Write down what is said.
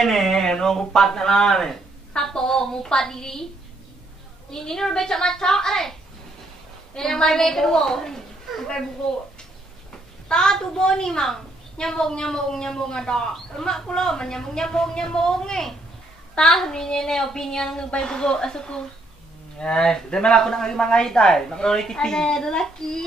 Ni, no ngupat nak lah ni. Sapo ngupat diri? Ini ni becak macak are. Yang mai kedua. Sampai buku. Ta tubuh ni, Mang. Nyambung, nyambung, nyambung ada. Lemak pulo men nyambung, nyambung, nyambung eh. Tah ni hobi nian ngebai buruk asuku. Ai, udah malah aku nak ngari Mang Aid ai, nak ngerori TV. Ada laki.